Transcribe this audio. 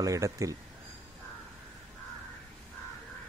இடத்தில்.